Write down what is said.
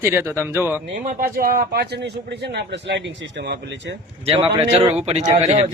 રહેતો, તમે જુઓ. ને એમાં પાછું આ પાછળની સુપડી છે ને, આપણે સ્લાઇડિંગ સિસ્ટમ આપેલી છે. જેમ આપણે જરૂર ઉપર નીચે કરી શકીએ.